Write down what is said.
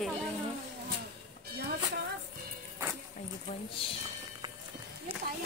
खेल रहे हैं। और ये वंश।